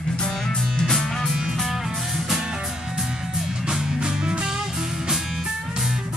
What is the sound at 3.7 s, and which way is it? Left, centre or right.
Music, centre.